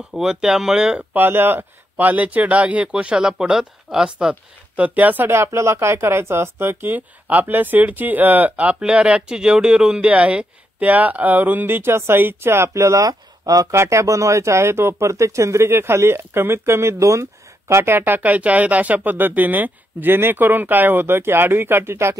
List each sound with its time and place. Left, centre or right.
0.1 s speech: centre
1.1 s speech: right; by 4.4 s centre
4.7 s speech: right
5.2 s speech: right
8.8 s speech: right
15.7 s speech: right